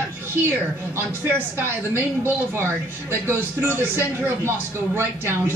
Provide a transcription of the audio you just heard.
Here on Tverskaya, the main boulevard that goes through the center of Moscow right down to